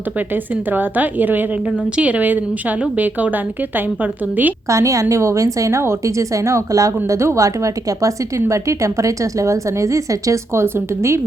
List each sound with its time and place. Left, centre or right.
0.5 s a woman's voice: right
4.7 s a woman's voice: right